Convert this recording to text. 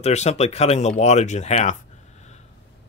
They're simply cutting the wattage in half.